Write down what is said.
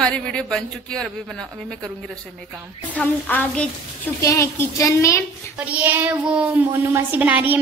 हमारी वीडियो बन चुकी है और अभी मैं करूंगी रसोई में काम। हम आगे चुके हैं किचन में और ये वो मोनू मासी बना रही है।